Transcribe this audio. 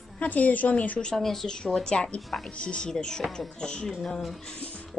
它其实说明书上面是说加100 cc 的水就可以。是呢，